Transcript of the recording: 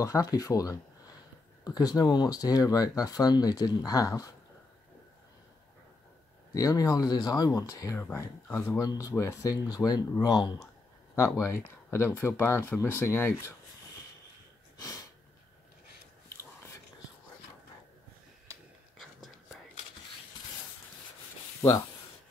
Happy for them, because no one wants to hear about the fun they didn't have. The only holidays I want to hear about are the ones where things went wrong. That way, I don't feel bad for missing out. Well,